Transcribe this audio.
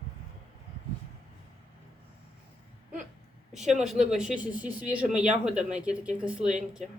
Ще, можливо, щось зі свіжими ягодами, які такі кисленькі.